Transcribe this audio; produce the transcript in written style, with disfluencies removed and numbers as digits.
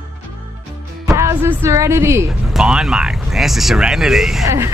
How's the Serenity? Fine, mate. There's the Serenity.